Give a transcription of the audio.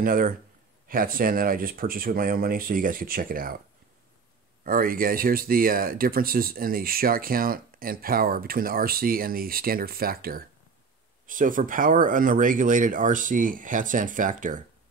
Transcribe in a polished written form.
Another Hatsan that I just purchased with my own money, so you guys could check it out. All right, you guys, here's the differences in the shot count and power between the RC and the standard Factor. So for power on the regulated RC Hatsan Factor,